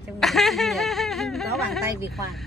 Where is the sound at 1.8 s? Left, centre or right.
Centre.